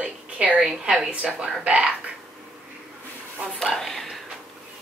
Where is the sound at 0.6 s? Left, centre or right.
Centre.